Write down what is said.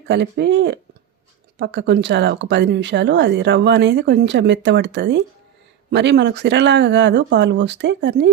కలిపి పక్కకు ఉంచాలి ఒక 10 నిమిషాలు. అది రవ్వ అనేది కొంచెం మెత్తబడుతుంది. మరి మనకు సిరలాగా కాదు పాలు పోస్తే, కానీ.